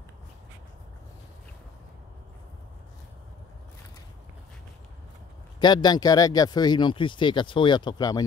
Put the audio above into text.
Kedden kell reggel fölhívnom Krisztiéket, szóljatok rám, hogy